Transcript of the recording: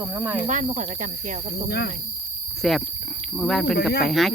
ต้มหน่อไม้ หมู่บ้านบ่ข่อยก็จำแจ่วกับต้มหน่อไม้ แซ่บเมื่อวานเพิ่นก็ไปหา